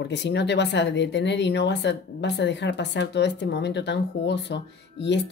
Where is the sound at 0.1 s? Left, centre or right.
Left.